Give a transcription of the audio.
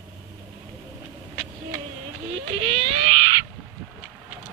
(no speech)